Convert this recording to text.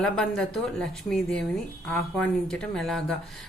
కలబందతో లక్ష్మీదేవిని ఆహ్వానించటం ఎలాగా?